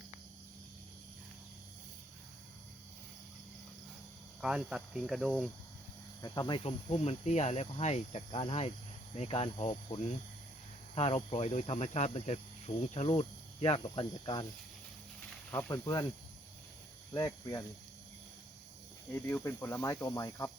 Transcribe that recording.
การตัดกิ่งกระโดง จะทำให้ทรงพุ่มมันเตี้ยแล้วก็ให้จัดการให้ในการห่อผล ถ้าเราปล่อยโดยธรรมชาติมันจะสูงชะลูดยากต่อการจัดการ ครับเพื่อนๆแลกเปลี่ยน เอบิวเป็นผลไม้ตัวใหม่ครับ